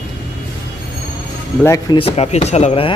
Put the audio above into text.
Black finish काफ़ी अच्छा लग रहा है।